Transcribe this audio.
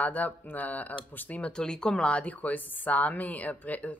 Sada, pošto ima toliko mladih koji su sami,